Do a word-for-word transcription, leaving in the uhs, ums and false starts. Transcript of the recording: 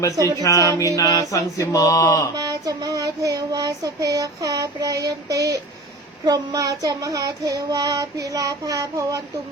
ปฏิชามินาสังสิโม พรหมาจะมหาเทวาสเพยคาปรายันติ พรหมาจะมหาเทวาภิลาภาภวันตุ